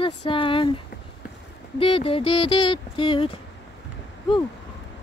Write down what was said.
The sun. Do do do do do. Woo.